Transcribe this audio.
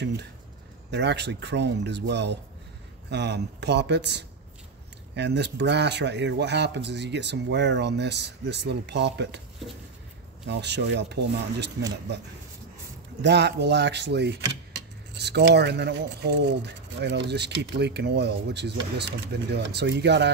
They're actually chromed as well, poppets. And this brass right here, what happens is you get some wear on this little poppet. And I'll show you, I'll pull them out in just a minute, but that will actually scar and then it won't hold, and it'll just keep leaking oil, which is what this one's been doing. So you gotta